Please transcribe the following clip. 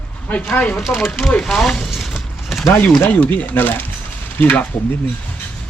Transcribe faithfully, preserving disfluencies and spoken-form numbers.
ไม่ใช่ มันต้องมาช่วยเขา ได้อยู่ได้อยู่พี่นั่นแหละ พี่รับผมนิดนึง